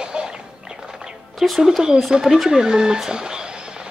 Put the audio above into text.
C'è subito con il suo principe mi ha ammazzato.